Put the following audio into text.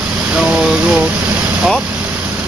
Then we'll go up.